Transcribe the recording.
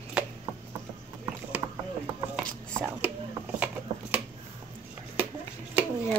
So, we have